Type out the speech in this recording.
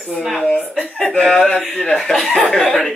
So, no, that's, you know, pretty.